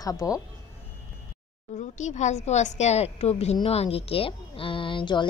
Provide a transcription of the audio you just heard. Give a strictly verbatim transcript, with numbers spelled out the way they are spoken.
খাবো। রুটি ভাজবো আজকে একটু ভিন্ন আঙ্গিকে, জলে।